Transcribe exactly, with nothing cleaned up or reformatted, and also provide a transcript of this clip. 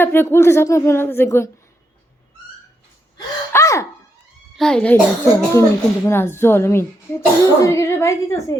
আপনি খুলতেছে, আপনি আপনার লাগতেছে গো। আহ! লা ইলাহা ইল্লাল্লাহ, কিন্তু মিনাজ জালিমিন। বাড়ি দিতেছে।